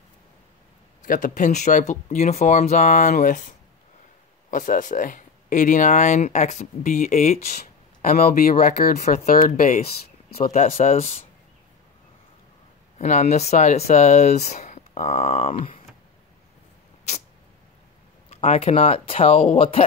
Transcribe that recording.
It's got the pinstripe uniforms on with, what's that say? 89 XBH, MLB record for third base. That's what that says. And on this side it says, I cannot tell what